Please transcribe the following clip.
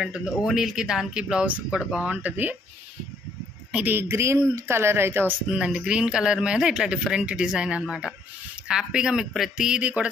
ఉంటుంది. ఓనీల్కి దానికి బ్లౌజ్ కూడా బాగుంటుంది. ఇది గ్రీన్ కలర్ అయితే వస్తుందండి. గ్రీన్ కలర్ మీద ఇట్లా డిఫరెంట్ డిజైన్ అనమాట. హ్యాపీగా మీకు ప్రతిదీ కూడా.